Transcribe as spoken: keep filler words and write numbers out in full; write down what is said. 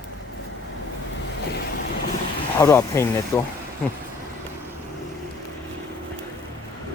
바로 앞에 있네 또.